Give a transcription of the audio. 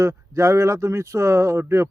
ज्या वेळेला तुम्ही.